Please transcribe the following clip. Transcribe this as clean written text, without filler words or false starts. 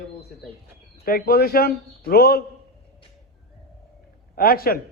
Take position, roll, action.